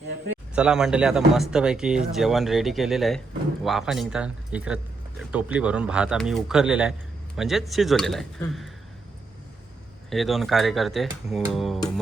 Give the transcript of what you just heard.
चला मंडळी, आता मस्तपैकी जेवण रेडी केलेलं आहे. वाफा निघता इकडं टोपली भरून भात आम्ही उखरलेला आहे, म्हणजेच शिजवलेला आहे. हे दोन कार्यकर्ते.